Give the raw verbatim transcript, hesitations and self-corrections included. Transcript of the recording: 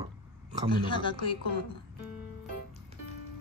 噛むのが。歯が食い込む。